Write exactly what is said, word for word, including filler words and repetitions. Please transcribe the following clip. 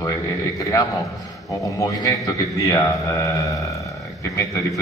E, e creiamo un, un movimento che dia, eh, che metta a riflessione.